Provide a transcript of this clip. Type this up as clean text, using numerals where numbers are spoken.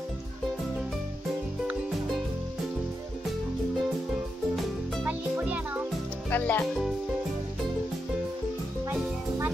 മല്ലിപ്പൊടിയാണോ? അല്ല.